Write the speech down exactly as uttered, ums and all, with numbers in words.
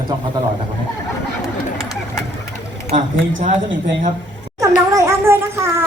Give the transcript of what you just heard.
จ้องเขาตลอดนะคนนี้ อ่ะเพลงช้าสักหนึ่งเพลงครับ กับน้องไรอันด้วยนะคะ